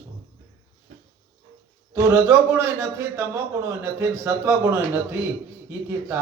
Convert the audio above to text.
તું રજોગુણ નથી, તમોગુણ નથી, સત્વગુણ નથી, એથી.